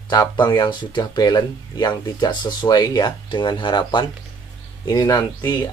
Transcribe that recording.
Cabang yang sudah balance, yang tidak sesuai ya dengan harapan, ini nanti